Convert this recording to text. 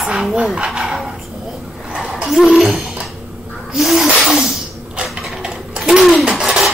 Sini. Oke.